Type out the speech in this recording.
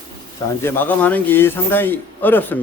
자, 이제 마감하는 게 상당히 어렵습니다.